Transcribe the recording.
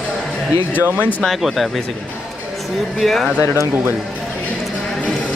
ये एक German snack होता है बेसिकली। स्वीट भी है। As I read on Google.